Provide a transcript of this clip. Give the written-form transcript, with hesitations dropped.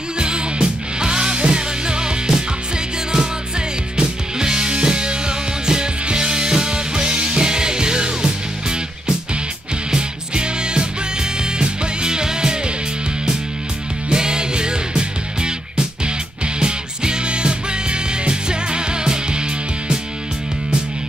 New. I've had enough. I'm taking all I take. Leave me alone, just give me a break. Yeah, you. Just give me a break, baby. Yeah, you. Just give me a break, child.